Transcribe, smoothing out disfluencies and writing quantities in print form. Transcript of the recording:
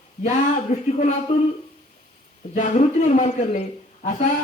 या दृष्टिकोनातून जागृती निर्माण करणे असा.